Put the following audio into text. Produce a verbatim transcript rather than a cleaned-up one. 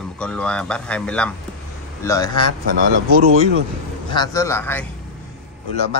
Một con loa bass hai mươi lăm, lời hát phải nói là vô đối luôn, hát rất là hay. Loa bass.